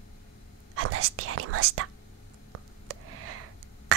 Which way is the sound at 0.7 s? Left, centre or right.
Right.